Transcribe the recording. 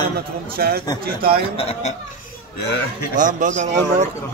From Chad, tea time. Yeah. Brother Omar.